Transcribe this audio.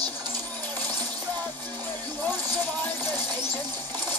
You won't survive this, Agent.